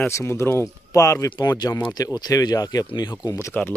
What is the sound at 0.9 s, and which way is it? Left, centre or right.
Speech, left.